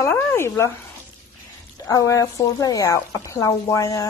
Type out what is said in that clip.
လီၤအံၤဘျီ, အဝဲ phone ဖျၢၣ်အံၤ အဖျါဝါညါ